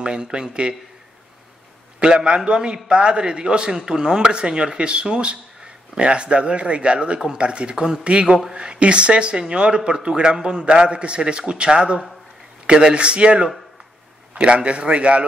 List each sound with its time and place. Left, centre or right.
0.0 s a man's voice: right
2.0 s a man's voice: right